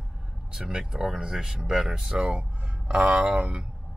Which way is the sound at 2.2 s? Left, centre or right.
Centre.